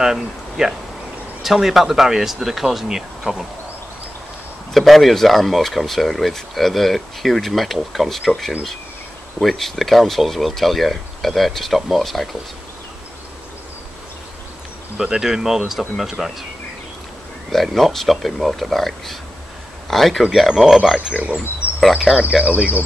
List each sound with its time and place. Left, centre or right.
0.0 s speech: centre
4.7 s speech: centre
15.0 s speech: centre
17.5 s speech: centre
21.1 s speech: right
21.9 s speech: centre
22.4 s speech: right